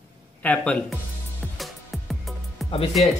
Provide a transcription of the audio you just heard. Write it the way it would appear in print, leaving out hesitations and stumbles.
Apple. अब इसे अच्छे